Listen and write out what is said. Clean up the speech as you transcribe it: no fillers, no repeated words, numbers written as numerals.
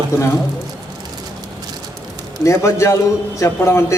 నేపథ్యాలు చెప్పడం అంటే.